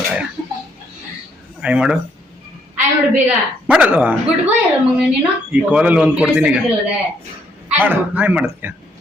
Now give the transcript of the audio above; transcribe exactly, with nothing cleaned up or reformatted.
ಆಯ್ ಮಾಡು. ಆಯ್ ಮಾಡು ಬೇಗ. ಮಾಡಲ್ವಾ? ಗುಡ್ ಬಾಯ್ ಅಲ್ಲ ಮಗ ನೀನು. ಈ ಕೋಲಲ್ಲಿ ಒಂದು ಕೊಡ್ತೀನಿ ಈಗ. ಮಾಡು, ಹಾಯ್ ಮಾಡೋದಕ್ಕೆ.